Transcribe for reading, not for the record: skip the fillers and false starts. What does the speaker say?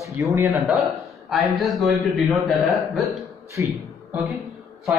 Union and all, I am just going to denote that with phi. Okay, phi.